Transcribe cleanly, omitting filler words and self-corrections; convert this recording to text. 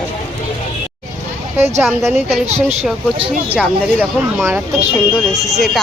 এই জামদানির collection share করছি। জামদানি দেখো মারাত্মক সুন্দর এসেছে। এটা।